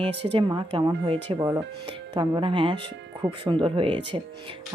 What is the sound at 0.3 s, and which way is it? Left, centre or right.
Speech, centre.